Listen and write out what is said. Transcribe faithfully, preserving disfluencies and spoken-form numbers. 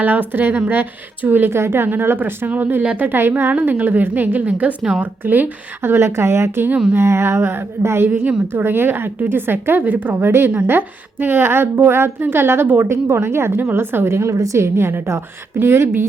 കാലാവസ്ഥയിലെ നമ്മുടെ ചുഴലിക്കാറ്റും അങ്ങനെയുള്ള പ്രശ്നങ്ങളൊന്നും ഇല്ലാത്ത ടൈമാണ് നിങ്ങൾ വരുന്നതെങ്കിൽ നിങ്ങൾക്ക് സ്നോർക്കലിങ്, അതുപോലെ കയാക്കിങ്ങും ഡൈവിങ്ങും തുടങ്ങിയ ആക്ടിവിറ്റീസൊക്കെ ഇവർ പ്രൊവൈഡ് ചെയ്യുന്നുണ്ട്. നിങ്ങൾക്ക് അല്ലാതെ ബോട്ടിങ് പോകണമെങ്കിൽ അതിനുമുള്ള സൗകര്യങ്ങൾ ഇവിടെ ചെയ്യുന്നതാണ് കേട്ടോ. പിന്നെ ഈ ഒരു ബീച്ച്.